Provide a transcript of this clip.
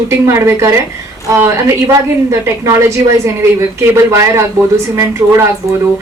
Shooting ಮಾಡ್ಬೇಕಾದ್ರೆ, ಅಂದ್ರೆ ಇವಾಗಿನ ಟೆಕ್ನಾಲಜಿ ವೈಸ್ ಏನಿದೆ, ಇವಾಗ ಕೇಬಲ್ ವೈರ್ ಆಗ್ಬೋದು, ಸಿಮೆಂಟ್ ರೋಡ್ ಆಗ್ಬೋದು.